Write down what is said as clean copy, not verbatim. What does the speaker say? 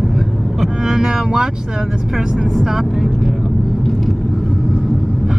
I don't know. Watch though, this person's stopping. Yeah.